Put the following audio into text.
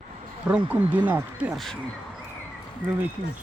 Промкомбінат перший великий.